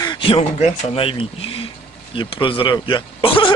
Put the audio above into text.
E un gasa naibii. E prost rău. Ia.